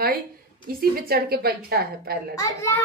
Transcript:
भाई इसी पे चढ़ के बैठा है पैर लटका।